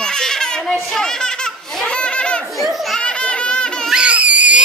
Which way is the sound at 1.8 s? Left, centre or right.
Centre.